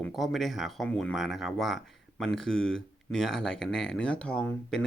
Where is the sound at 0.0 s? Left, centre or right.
Centre.